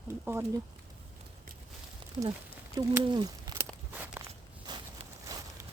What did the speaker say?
อ่อนๆ อยู่ พุ้นน่ะ จุ่มหนึ่ง